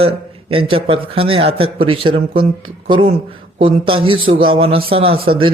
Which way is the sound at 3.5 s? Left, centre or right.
Right.